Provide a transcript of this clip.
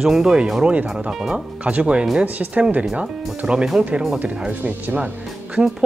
정도의 여론이 다르다거나 가지고 있는 시스템들이나 뭐 드럼의 형태 이런 것들이 다를 수는 있지만 큰